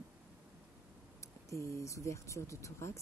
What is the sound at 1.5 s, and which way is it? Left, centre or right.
Speech, left.